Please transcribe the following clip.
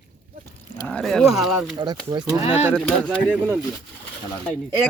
আরে ও হালার। খুব না তারে। বাইরে কোন দিয়া। এটা।